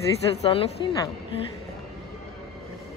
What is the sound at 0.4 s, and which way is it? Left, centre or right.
Speech, centre.